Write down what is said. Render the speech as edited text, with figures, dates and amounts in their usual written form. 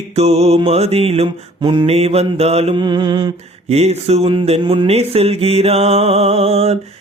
மதிலும் முன்னே வந்தாலும் இயேசு உந்தன் முன்னே செல்கிறார்.